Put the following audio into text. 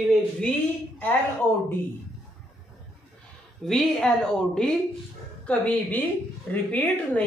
VLOD, VLOD कभी भी repeat नहीं।